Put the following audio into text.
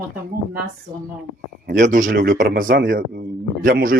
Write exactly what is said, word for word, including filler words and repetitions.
Тому в нас воно. Я дуже люблю пармезан. Я, я можу.